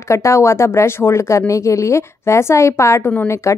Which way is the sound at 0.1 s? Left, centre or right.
Left.